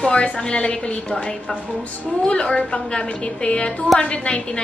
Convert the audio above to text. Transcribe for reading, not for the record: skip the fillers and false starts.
Course, ang ilalagay ko dito ay pang homeschool or pang gamit ni Thea. 299.